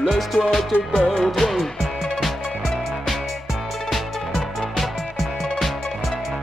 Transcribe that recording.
Laisse-toi te perdre.